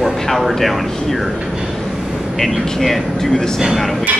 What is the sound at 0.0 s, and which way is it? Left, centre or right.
Speech, centre.